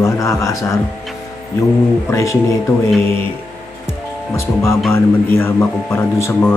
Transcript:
Nakakaasar. Yung presyo nito eh mas mababa naman di hama kumpara dun sa mga